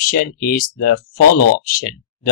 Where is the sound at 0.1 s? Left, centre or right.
Left.